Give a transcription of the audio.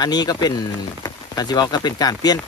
ອັນນີ້ກໍເປັນ ຄັນຊິເວົ້າກໍເປັນການປ່ຽນ